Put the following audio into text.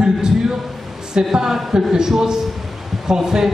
Culture, c'est pas quelque chose qu'on fait.